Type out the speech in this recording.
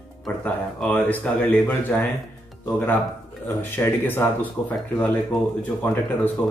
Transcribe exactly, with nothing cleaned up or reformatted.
पड़ता है। और इसका अगर लेबर जाए तो अगर आप शेड के साथ उसको फैक्ट्री वाले को, जो कॉन्ट्रैक्टर है उसको।